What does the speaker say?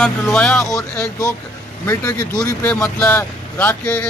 डलवाया और 1-2 मीटर की दूरी पे मतलब रख के।